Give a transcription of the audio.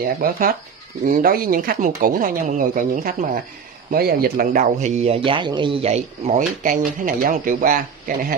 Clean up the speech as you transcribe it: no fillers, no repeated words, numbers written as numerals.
bớt hết. Đối với những khách mua cũ thôi nha mọi người, còn những khách mà mới giao dịch lần đầu thì giá vẫn y như vậy. Mỗi cây như thế này giá 1,3 triệu, cây này 2.